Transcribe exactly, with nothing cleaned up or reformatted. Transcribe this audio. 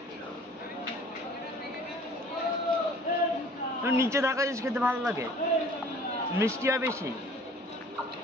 নিচে থাকা জিনিস খেতে ভালো লাগে, মিষ্টি হয় বেশি।